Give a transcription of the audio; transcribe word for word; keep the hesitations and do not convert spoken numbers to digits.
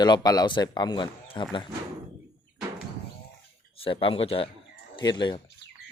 ดี๋ยวเราปลาเหลาใส่ปั๊มก่อนนะครับนะ ใส่ปั๊มก็จะ test เลยครับ